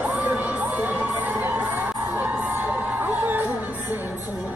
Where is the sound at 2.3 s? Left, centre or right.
Centre.